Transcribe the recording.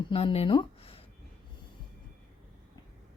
నేను.